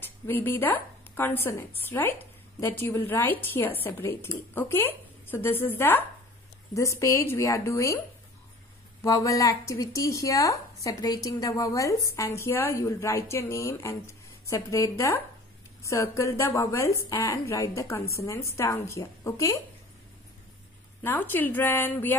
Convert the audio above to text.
Will be the consonants, right? That you will write here separately. Okay. So this is this page we are doing vowel activity here, separating the vowels, and here you will write your name and circle the vowels and write the consonants down here. Okay. Now children, we are